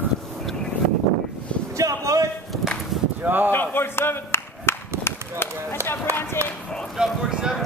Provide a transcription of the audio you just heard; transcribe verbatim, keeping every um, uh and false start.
Good job, boys. Good job. Good job, forty-seven. Nice job, Bronte. Good job, forty-seven.